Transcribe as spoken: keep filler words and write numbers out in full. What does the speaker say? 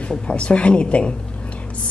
Full price or anything.